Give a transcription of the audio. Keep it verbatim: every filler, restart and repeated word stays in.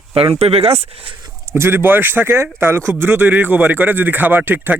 কারণ পেঁপে গাছ যদি বয়স থাকে তাহলে খুব দ্রুতই রিকভারি করে, যদি খাবার ঠিক থাকে।